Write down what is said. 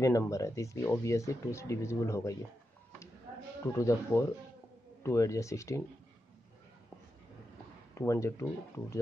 Number है, तो इसलिए ऑब्वियसली 2 से डिविजिबल होगा ये। 2 2 जा 4, 2 8 जा 16, 2 1 जा 2, 2।